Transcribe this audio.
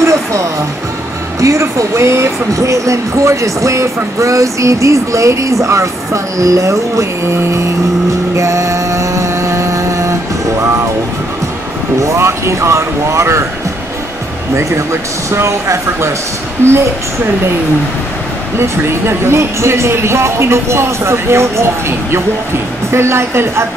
Beautiful, beautiful wave from Caitlin, gorgeous wave from Rosie. These ladies are flowing. Wow. Walking on water, making it look so effortless. Literally. Literally, no, you're literally walking on the across the water. You're walking. You're walking. You're like a